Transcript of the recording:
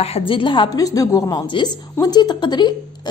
راح تزيد لها plus de gourmandise، وانتي تقدري.